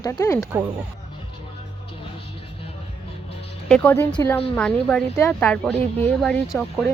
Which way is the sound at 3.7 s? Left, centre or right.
Centre.